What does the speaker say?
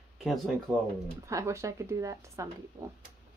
Canceling Clone. I wish I could do that to some people.